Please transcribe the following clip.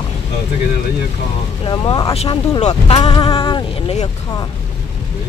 Là mà ở sang tu luật ta liền lấy kho.